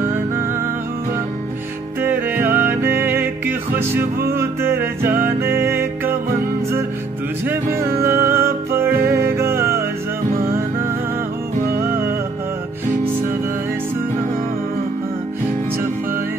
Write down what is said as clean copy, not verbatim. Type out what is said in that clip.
हुआ। तेरे आने की खुशबू, तेरे जाने का मंजर, तुझे मिलना पड़ेगा ज़माना हुआ। सदाएं सुनो जफाएं।